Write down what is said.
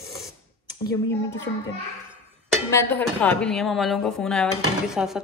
Yummy yummy किस्म के। मैं तो हर खा भी लिया, मामा लोगों का फ़ोन आया हुआ था, उनके साथ साथ।